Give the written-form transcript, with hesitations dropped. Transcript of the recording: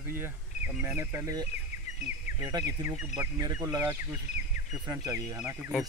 रही है। अब मैंने पहले क्रेटा की थी बुक, बट मेरे को लगा कि कुछ डिफरेंट चाहिए, है ना, क्योंकि।